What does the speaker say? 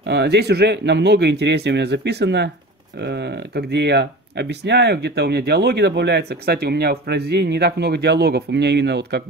Здесь уже намного интереснее у меня записано, где я объясняю, где-то у меня диалоги добавляются. Кстати, у меня в произведении не так много диалогов, у меня именно вот как